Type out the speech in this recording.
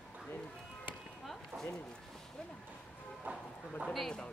ले लीजिए। हाँ? ले लीजिए। लो ना। इसका बर्थडे। नहीं।